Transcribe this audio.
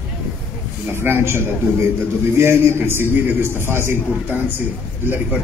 Della Francia, da dove viene, per seguire questa fase importante della ripartizione.